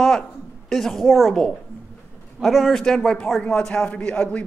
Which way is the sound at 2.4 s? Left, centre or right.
Centre.